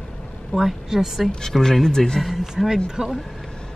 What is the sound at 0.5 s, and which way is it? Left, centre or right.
Speech, centre.